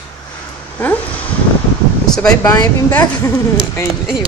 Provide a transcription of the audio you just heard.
Huh? Nos ta bai baña bin bek. Ay,